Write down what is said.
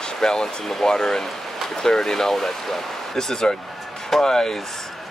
Balance in the water and the clarity and all of that stuff. This is our prize.